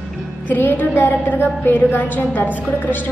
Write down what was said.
Creative డైరెక్టర్గా పేరుగాంచిన దర్శకుడు కృష్ణ.